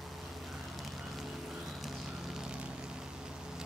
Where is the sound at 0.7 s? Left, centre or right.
Centre.